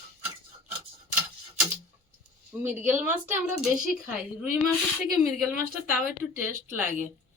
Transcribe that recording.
মৃগেল মাছটা আমরা বেশি খাই, রুই মাছের থেকে মৃগেল মাছটা তাও একটু টেস্ট লাগে।